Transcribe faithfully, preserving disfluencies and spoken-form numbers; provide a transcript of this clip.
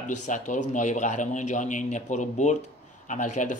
عبدالستاروف نایب قهرمان جهان یعنی نپو رو برد. عملکرد.